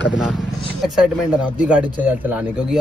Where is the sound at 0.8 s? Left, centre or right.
Centre.